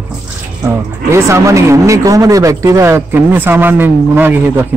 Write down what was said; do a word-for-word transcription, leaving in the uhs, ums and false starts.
ඔව්. ඒ සාමාන්‍යයෙන් එන්නේ කොහොමද මේ බැක්ටීරියා එන්නේ සාමාන්‍යයෙන් මොන වගේ හේතුවක්?